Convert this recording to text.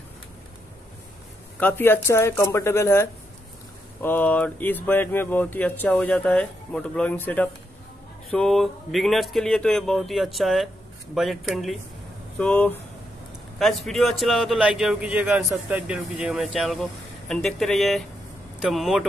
काफ़ी अच्छा है, कंफर्टेबल है और इस बजट में बहुत ही अच्छा हो जाता है moto vlogging setup. So beginners के लिए तो ये बहुत ही अच्छा है, budget friendly. So guys video अच्छा लगा तो लाइक जरूर कीजिएगा और सब्सक्राइब जरूर कीजिएगा मेरे चैनल को, एंड देखते रहिए तो मोटो।